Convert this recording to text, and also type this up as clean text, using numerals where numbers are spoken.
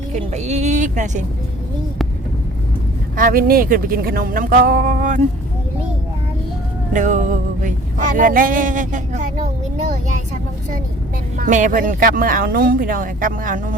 ขึ้นไปอีกนะสิ พาวินนี่ขึ้นไปกินขนมน้ำก้อน โดยหอดเรือนแล้ว ถ้าน้องวินเนอร์ยายชับน้องเชอนี่แม่นมา แม่เพิ่นกลับเมื่อเอานุ่มพี่น้องเอ้ยกลับเมื่อเอานุ่ม